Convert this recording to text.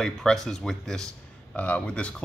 Presses with this